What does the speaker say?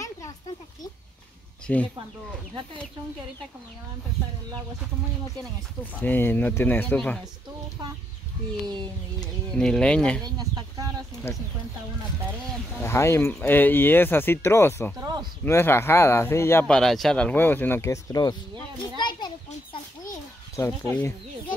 Entra bastante aquí. Sí. Cuando, fíjate, Chon, que ahorita como ya va a empezar el agua, así como ellos no tienen estufa. Sí, no tienen estufa. Estufa y ni leña. La leña está cara, 150 una tarea. Entonces, ajá, y es así trozo. Trozo. No es rajada, así ya para echar al fuego, sino que es trozo. Aquí estoy, pero con salpuillo. Salpuillo.